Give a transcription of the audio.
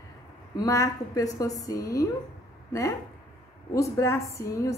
Marca o pescocinho, né? Os bracinhos.